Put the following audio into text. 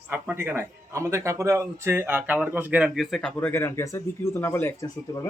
আপনার ঠিকানায়। আমাদের কাপড়ে হচ্ছে colour cost guarantee আছে, কাপড়ের গ্যারান্টি আছে, বিক্রি করতে না পারলে এক্সচেঞ্জ করতে পারবেন।